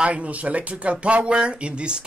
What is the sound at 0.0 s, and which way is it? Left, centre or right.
Speech, right.